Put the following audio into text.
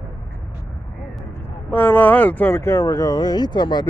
Man, I had to turn the camera on. He talking about.